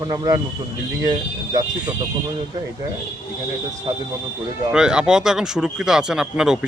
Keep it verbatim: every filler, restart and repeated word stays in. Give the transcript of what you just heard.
আমরা নতুন বিল্ডিংয়ে যাচ্ছি ততক্ষণ পর্যন্ত এটা এখানে একটা ছাদের মতো করে দেওয়া প্রায় আপাতত এখন সুরক্ষিত আছেন আপনার অফিস।